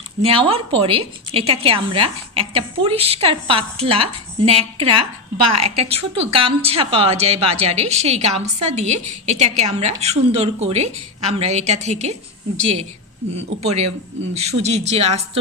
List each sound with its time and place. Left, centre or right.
0.2 s a woman's voice: centre
5.4 s a woman's voice: right
5.8 s a woman's voice: centre